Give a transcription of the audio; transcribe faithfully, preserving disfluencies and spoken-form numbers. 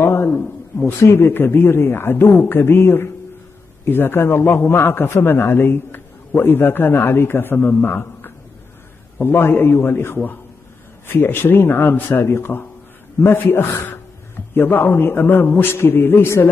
قال مصيبة كبيرة، عدو كبير، إذا كان الله معك فمن عليك، وإذا كان عليك فمن معك. والله أيها الإخوة، في عشرين عام سابقة ما في أخ يضعني أمام مشكلة ليس.